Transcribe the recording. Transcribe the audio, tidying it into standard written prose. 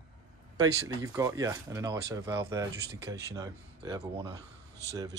Basically, you've got, yeah, and an ISO valve there, just in case, you know, they ever want to service.